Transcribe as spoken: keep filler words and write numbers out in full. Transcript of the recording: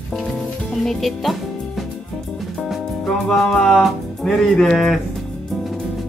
おめでとう。こんばんは、メリーです。